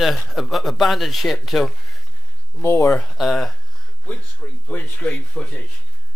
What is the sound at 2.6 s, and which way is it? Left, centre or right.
Speech, left.